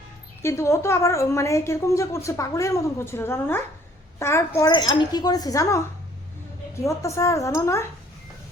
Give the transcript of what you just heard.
কিন্তু ও তো আবার মানে কিরকম যে করছে, পাগলের মতন করছিল জানো না। তারপরে আমি কি করেছি জানো, কি অত্যাচার জানো না।